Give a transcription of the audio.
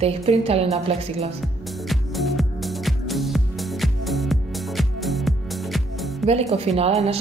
te ih printali na pleksiglas. Veliko finale naše